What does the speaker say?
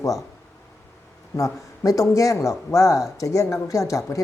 กว่า เนาะไม่ต้องแย่งหรอกว่าจะแย่งนักท่องเที่ยวจากประเทศ